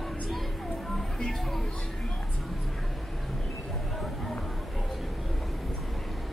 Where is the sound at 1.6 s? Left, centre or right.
Centre.